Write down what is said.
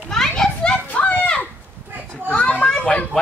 Mine just lit fire! Wait.